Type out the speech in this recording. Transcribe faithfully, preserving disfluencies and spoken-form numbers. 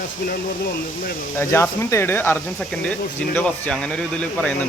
ജാസ്മിനാന്ന് പറഞ്ഞ് വന്നിട്ടുണ്ടായിരുന്നു. Jasmine third, Arjun second, Jinto first, അങ്ങനെ ഒരു ഇതിൽ പറയുന്നുണ്ട്.